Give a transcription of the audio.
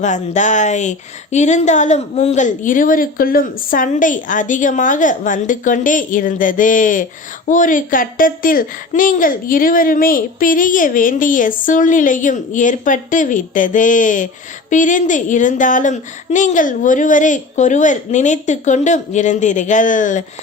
வந்தாய். இருந்தாலும் உங்கள் இருவருக்குள்ளும் சண்டை அதிகமாக வந்து கொண்டே இருந்தது. ஒரு கட்டத்தில் நீங்கள் இருவருமே பிரிய வேண்டிய சூழ்நிலையும் ஏற்பட்டு விட்டது. பிரிந்து இருந்தாலும் நீங்கள் ஒருவரை ஒருவர் நினைத்து கொண்டும் இருந்தீர்கள்.